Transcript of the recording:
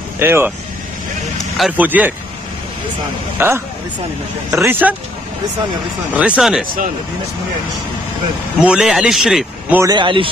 ايوا. أرفود ياك؟ ها؟ الريسان؟ الريساني. مولاي علي الشريف. مولاي علي.